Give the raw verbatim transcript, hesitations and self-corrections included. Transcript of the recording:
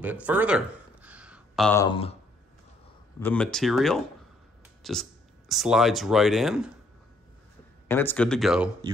Bit further. Um, the material just slides right in and it's good to go. You